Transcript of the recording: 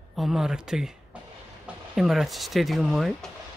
Waa maaragtay Emirates Stadium waaye.